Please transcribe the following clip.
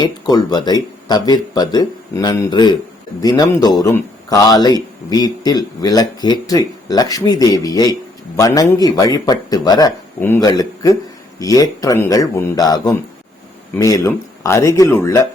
மேற்கொள்வதை தவிர்ப்பது நன்று. தினம்தோறும் காலை வீட்டில் விளக்கேற்றி லக்ஷ்மி தேவியை வணங்கி வழிபட்டு வர உங்களுக்கு ஏற்றங்கள் உண்டாகும். மேலும் அருகிலுள்ள